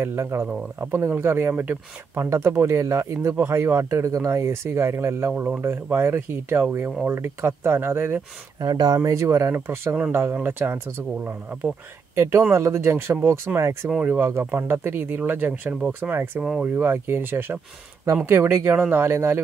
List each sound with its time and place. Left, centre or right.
0.0 s speech: right
2.2 s speech: right
4.1 s speech: right
8.5 s speech: right
12.2 s speech: right